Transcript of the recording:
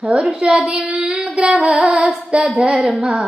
ಹರ್ಷದಿಂ ಗೃಹಸ್ಥ ಧರ್ಮ.